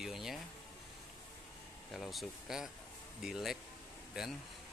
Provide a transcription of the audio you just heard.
Videonya. Kalau suka di like dan.